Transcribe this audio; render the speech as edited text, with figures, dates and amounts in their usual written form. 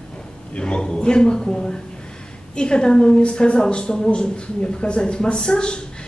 Ермакова. Ермакова. И когда она мне сказала, что может мне показать массаж,